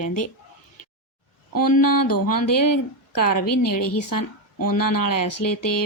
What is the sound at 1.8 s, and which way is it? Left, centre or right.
Speech, left.